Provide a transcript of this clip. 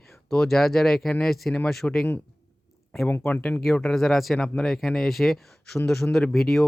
তো যারা যারা এখানে সিনেমা শুটিং এবং কন্টেন্ট ক্রিয়েটর যারা আছেন, আপনারা এখানে এসে সুন্দর সুন্দর ভিডিও।